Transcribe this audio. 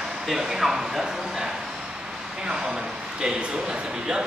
Khi mà cái hông mình rớt xuống nè, cái hông mà mình chì xuống là sẽ bị rớt.